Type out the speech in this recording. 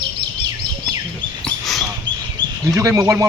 બીજું કઈ મોબાઈલમાં?